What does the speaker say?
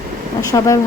সবাই।